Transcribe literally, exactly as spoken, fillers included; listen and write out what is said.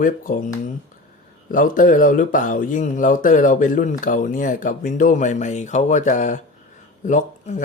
เว็บของ เราเตอร์เราหรือเปล่า ยิ่งเราเตอร์เราเป็นรุ่นเก่าเนี่ยกับ Windows ใหม่ๆ เขาก็จะ ล็อก